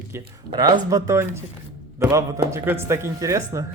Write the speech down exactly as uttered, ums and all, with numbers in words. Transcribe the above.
Раз батончик, два батончика. Це так інтересно.